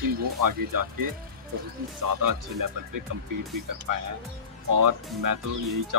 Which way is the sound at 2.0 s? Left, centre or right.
Right.